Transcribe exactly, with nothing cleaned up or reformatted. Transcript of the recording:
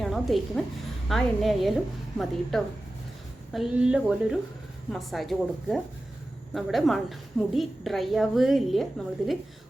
തേക്കുന്നത് ആ എണ്ണയായാലും മതി കേട്ടോ. നല്ലപോലൊരു മസാജ് കൊടുക്കുക. നമ്മുടെ മൺ മുടി ഡ്രൈ ആവുകയില്ല. നമ്മളിതിൽ.